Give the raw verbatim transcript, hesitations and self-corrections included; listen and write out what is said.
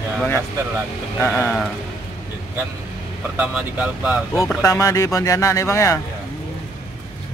Ya, Bang ya. Klaster lah gitu. Uh-uh. Jadi kan pertama di Kalbar. Oh, pertama di Pontianak nih Bang ya. Ya.